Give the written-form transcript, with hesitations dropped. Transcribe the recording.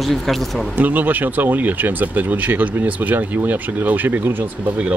Możliwy w każdą stronę. No właśnie o całą ligę chciałem zapytać, bo dzisiaj choćby niespodzianki Unia przegrywa u siebie, Grudziądz chyba wygrał.